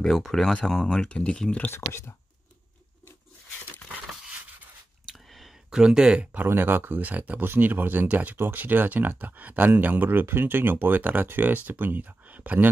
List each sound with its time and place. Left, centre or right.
0.0 s speech: centre
1.7 s speech: left
3.9 s crushing: right
5.3 s a sound: centre
6.3 s speech: right